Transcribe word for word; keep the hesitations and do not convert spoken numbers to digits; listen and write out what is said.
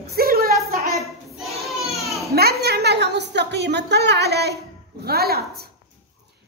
سهل ولا صعب؟ سهل. ما بنعملها مستقيمة، طلع علي غلط.